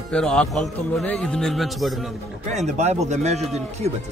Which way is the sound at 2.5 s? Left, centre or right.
Right.